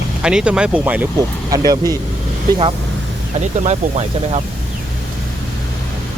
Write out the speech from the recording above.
อันนี้ต้นไม้ปลูกใหม่หรือปลูกอันเดิมพี่ พี่ครับ อันนี้ต้นไม้ปลูกใหม่ใช่ไหมครับ?